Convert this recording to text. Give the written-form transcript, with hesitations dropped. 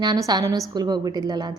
ನಾನು ಸಾನು ಸ್ಕೂಲ್ಗೆ ಹೋಗ್ಬಿಟ್ಟಿದ್ಲಲ್ಲ ಅಂತ.